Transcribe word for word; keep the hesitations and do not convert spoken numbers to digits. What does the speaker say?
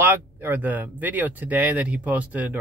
Blog or the video today that he posted.